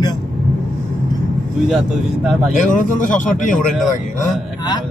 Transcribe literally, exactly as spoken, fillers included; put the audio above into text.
তুই যা তোর তার ভাই। এই তো সবসময় টিয়া উড়াই না লাগে, হ্যাঁ।